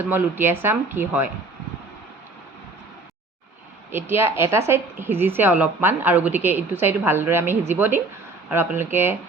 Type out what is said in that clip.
মই লুটিয়াই চাম কি হয়। এতিয়া এটা ছাইড সিজিছে অলপমান আৰু গতিকে ইটো ছাইডো ভালদৰে আমি সিজিব দিম। আৰু আপোনালোকে।